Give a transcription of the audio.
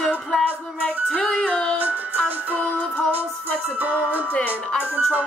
Plasma rectilium. I'm full of holes, flexible and thin. I control